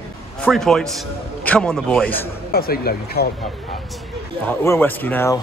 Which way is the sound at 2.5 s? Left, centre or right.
Left.